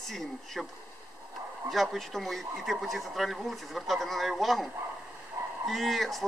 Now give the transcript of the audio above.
Всім, щоб, дякуючи тому, йти по цій центральній вулиці, звертати на неї увагу. І